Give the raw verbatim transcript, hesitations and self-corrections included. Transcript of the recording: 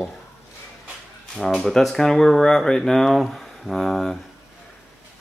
Uh, but that's kind of where we're at right now. Uh,